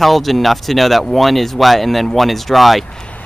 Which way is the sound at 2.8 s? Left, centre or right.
Left.